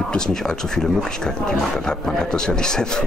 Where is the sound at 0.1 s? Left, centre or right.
Centre.